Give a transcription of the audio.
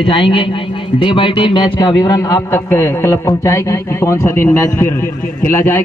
जाएंगे। Day by day match का विवरण आप तक क्लब पहुंचाएगी कि कौन सा दिन मैच फिर खेला जाएगा।